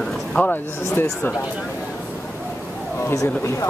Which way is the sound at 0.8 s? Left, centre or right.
Left.